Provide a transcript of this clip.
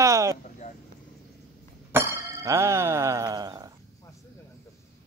Ah.